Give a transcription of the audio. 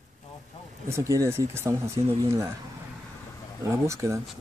Eso quiere decir que estamos haciendo bien la búsqueda.